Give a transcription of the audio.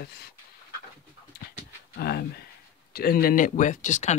In the knit with, just kind